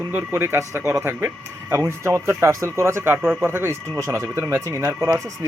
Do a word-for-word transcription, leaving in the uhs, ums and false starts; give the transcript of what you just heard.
সুন্দর করে কাজটা করা থাকবে এবং নিচে চমৎকার টার্সেল করা আছে, কাটওয়ার্ক করা থাকবে, স্টোন বসানো আছে, ভিতরে ম্যাচিং ইনার করা আছে।